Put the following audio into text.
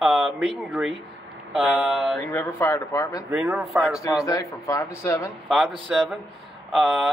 Meet and greet. Green River Fire Department. Green River Fire Department. Next Tuesday from 5 to 7. 5 to 7.